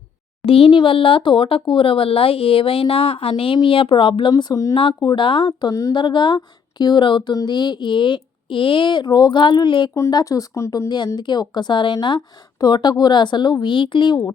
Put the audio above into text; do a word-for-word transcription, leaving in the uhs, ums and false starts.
దీనివల్ల తోటకూర వల్ల ఏవైనా అనేమియా ప్రాబ్లమ్స్ ఉన్నా కూడా తొందరగా క్యూర్ అవుతుంది. ఏ ఏ రోగాలు లేకుండా చూసుకుంటుంది. అందుకే ఒక్కసారైనా తోటకూర అసలు వీక్లీ.